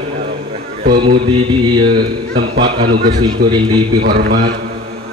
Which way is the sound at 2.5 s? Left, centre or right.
Right.